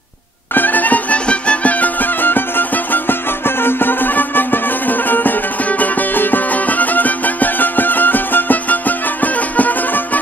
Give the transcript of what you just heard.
(no speech)